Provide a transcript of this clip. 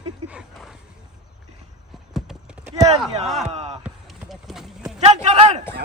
ચાલ કરણ.